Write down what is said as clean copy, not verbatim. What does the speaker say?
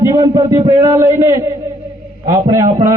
જીવન પરથી પ્રેરણા લઈને આપણે આપણા.